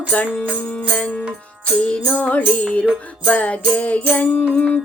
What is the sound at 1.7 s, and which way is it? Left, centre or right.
Music, centre.